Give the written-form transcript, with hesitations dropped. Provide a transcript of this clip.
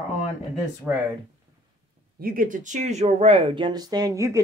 On this road. You get to choose your road. You understand? You get